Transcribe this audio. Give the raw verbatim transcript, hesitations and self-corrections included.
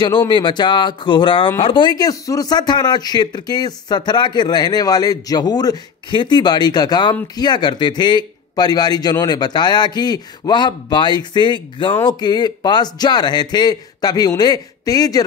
जनों में मचा कोहराम। हरदोई के सुरसा थाना क्षेत्र के सथरा के रहने वाले जहूर खेतीबाड़ी का काम किया करते थे। परिवारीजनों ने बताया कि वह बाइक से गांव के पास जा रहे थे, तभी उन्हें तेज।